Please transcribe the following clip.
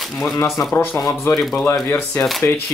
У нас на прошлом обзоре была версия T4.